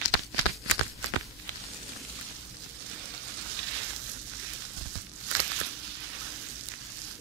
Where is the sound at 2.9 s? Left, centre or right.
Right.